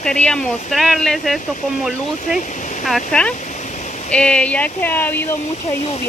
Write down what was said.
Quería mostrarles esto cómo luce acá, ya que ha habido mucha lluvia.